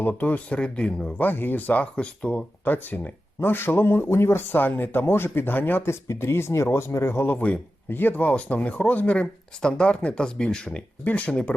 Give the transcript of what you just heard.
Золотою серединою ваги, захисту та ціни. Наш шолом універсальний та може підганятись під різні розміри голови. Є два основних розміри – стандартний та збільшений. Збільшений.